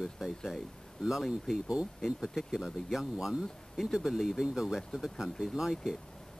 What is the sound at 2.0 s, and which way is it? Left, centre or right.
Speech, centre.